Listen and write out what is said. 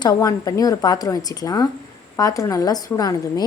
Stove on பண்ணி ஒரு பாத்திரம் வச்சுக்கலாம். பாத்திரம் நல்லா சூடானதுமே.